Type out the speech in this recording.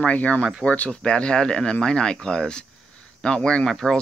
Right here on my porch with bedhead and in my night clothes. Not wearing my pearls.